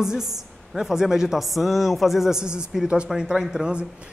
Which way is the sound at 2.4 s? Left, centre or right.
Centre.